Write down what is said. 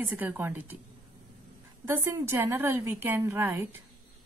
Physical quantity. Thus, in general, we can write